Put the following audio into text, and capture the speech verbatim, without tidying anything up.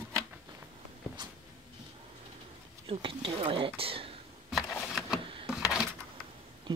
You can do it. You